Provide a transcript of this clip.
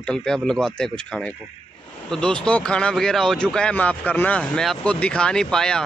Hotel पे अब लगवाते हैं कुछ खाने को। तो दोस्तों खाना वगैरह हो चुका है, माफ़ करना मैं आपको दिखा नहीं पाया।